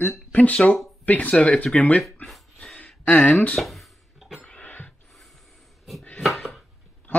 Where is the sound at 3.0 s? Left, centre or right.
Left.